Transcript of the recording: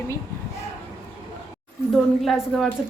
मी 2 glass गव्हाचं.